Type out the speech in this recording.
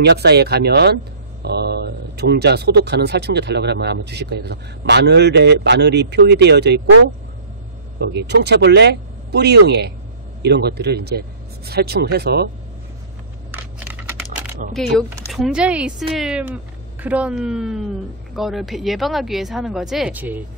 농약사에 가면 종자 소독하는 살충제 달라고 하면 아마 주실 거예요. 그래서 마늘이 표기되어져 있고 여기 총채벌레, 뿌리용해 이런 것들을 이제 살충을 해서 이게 종자에 있을 그런 거를 예방하기 위해서 하는 거지? 그치.